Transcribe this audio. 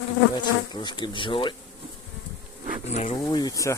Вечір трошки бджоли нервуються.